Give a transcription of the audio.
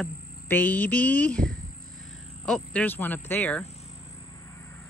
Baby. Oh, there's one up there.